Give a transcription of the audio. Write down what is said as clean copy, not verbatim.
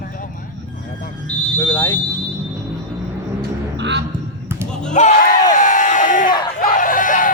ไม่เป็นไร